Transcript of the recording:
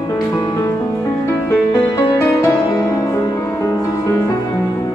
(no speech)